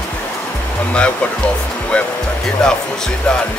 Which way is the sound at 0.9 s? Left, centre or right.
Centre.